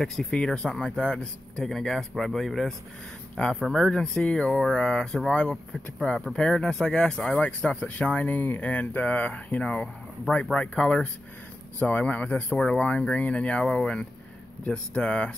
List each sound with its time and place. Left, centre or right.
0.0 s speech: centre
4.5 s speech: centre
11.8 s speech: left